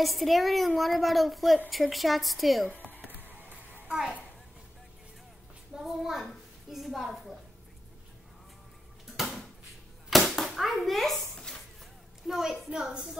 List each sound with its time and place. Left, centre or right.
0.0 s a woman's voice: centre
3.1 s music: right
5.8 s a child's voice: centre
9.0 s a sound: centre
10.5 s hands: centre
12.3 s a woman's voice: centre